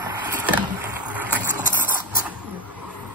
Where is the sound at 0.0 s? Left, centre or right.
Centre.